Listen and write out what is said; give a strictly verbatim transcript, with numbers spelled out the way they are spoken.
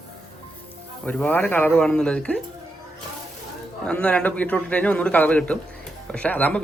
ഒരുപാട് കളർ വേണമെന്നുള്ളവർക്ക് ഒന്നോ രണ്ടോ ബീട്രൂട്ട് ഇട്ട് കഴിഞ്ഞാൽ ഒന്നുകൂടി കളർ കിട്ടും. പക്ഷേ അതാകുമ്പോൾ.